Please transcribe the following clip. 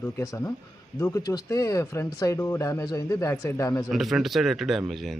దూకేశాను. దూకి చూస్తే front side damage అయింది, back side damage అయింది. అంటే ఫ్రంట్ సైడ్ ఎట్లా డ్యామేజ్ అయింది?